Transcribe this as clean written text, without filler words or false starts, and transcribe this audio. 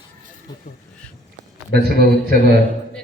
Basava Utsava.